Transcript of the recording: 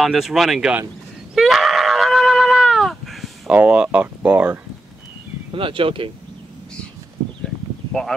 On this run and gun. Allah Akbar. I'm not joking. Okay. Well, I